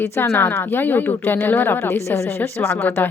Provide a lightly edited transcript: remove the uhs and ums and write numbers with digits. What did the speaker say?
नाद या यूट्यूब चॅनेलवर आपले सहर्ष स्वागत आहे.